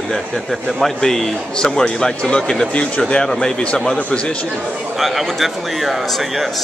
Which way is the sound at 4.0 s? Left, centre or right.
Left.